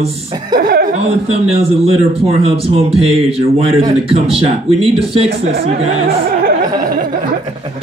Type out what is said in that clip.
All the thumbnails that litter Pornhub's homepage are whiter than a cum shot. We need to fix this, you guys.